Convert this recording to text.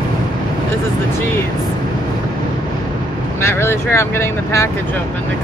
This is the cheese. I'm not really sure I'm getting the package open to